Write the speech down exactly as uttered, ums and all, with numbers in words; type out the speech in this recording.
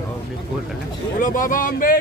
बोलो बाबा अम्बे।